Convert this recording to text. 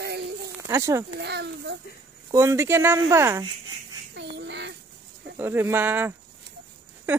আসো। কোন দিকে নামবা? ওরে মা।